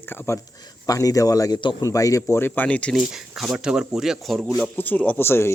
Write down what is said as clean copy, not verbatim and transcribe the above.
আবার পানি দেওয়া লাগে, তখন বাইরে পরে পানি ঠেনি খাবার টাবার পরে খড়গুলো প্রচুর অপচয় হয়ে।